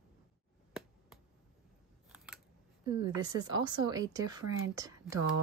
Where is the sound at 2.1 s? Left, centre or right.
Centre.